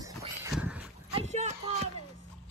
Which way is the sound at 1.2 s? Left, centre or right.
Centre.